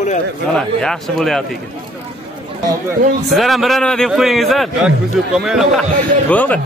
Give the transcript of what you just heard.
Mana yaxshi bo'lyapti ekan. Sizlar ham bir nima deb qo'yingizlar. Ko'z qolmaydi. Bo'ldi.